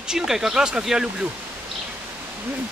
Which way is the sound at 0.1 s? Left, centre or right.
Centre.